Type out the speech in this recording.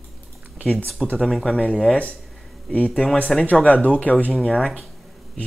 Que disputa também com a MLS. E tem um excelente jogador que é o Gignac.